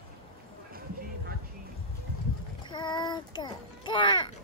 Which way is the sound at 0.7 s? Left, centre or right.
Right.